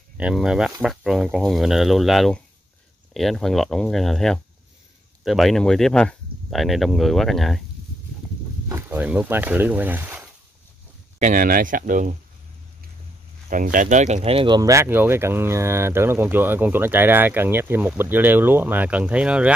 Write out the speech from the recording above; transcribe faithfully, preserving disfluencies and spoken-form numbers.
Em bắt bắt con, con hổ ngựa này luôn la luôn. Để nó phân lọt đúng cái nhà thấy không? Tới bảy năm mươi tiếp ha. Tại này đông người quá cả nhà. Rồi mướt má xử lý luôn cả nhà. Cái nhà này sát đường. Cần chạy tới cần thấy nó gom rác vô cái cần tưởng nó con chuột con chuột nó chạy ra, cần nhét thêm một bịch dưa leo lúa mà cần thấy nó rác.